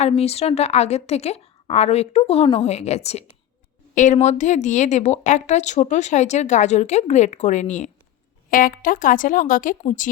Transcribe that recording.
আর মিশ্রণটা আগের থেকে আরও একটু ঘন হয়ে গেছে। এর মধ্যে দিয়ে দেব একটা ছোট সাইজের গাজরকে গ্রেট করে নিয়ে, একটা কাঁচা লঙ্কাকে কুচিয়ে।